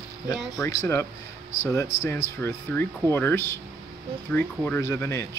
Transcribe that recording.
That breaks it up. So that stands for 3/4, 3/4 of an inch.